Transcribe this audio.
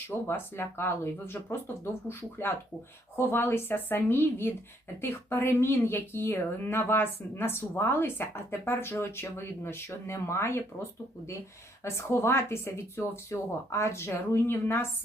Що вас лякало, і ви вже просто в довгу шухлядку ховалися самі від тих перемін, які на вас насувалися, а тепер вже очевидно, що немає просто куди сховатися від цього всього, адже руйнівна